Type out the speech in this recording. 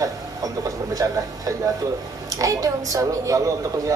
Om Tukul sempat bercanda, saya jatuh. Ayo dong suaminya. Lalu Om Tukul bilang,